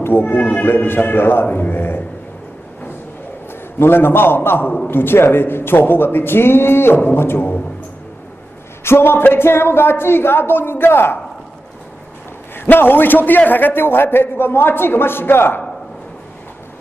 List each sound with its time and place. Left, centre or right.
0.0 s a man's voice: left
3.8 s a man's voice: left
8.8 s a man's voice: left
12.6 s a man's voice: left